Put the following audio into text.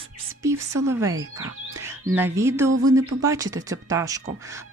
Спів соловейка. На відео ви не побачите цю пташку.